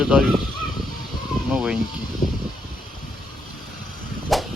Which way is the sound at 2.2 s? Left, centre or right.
Left.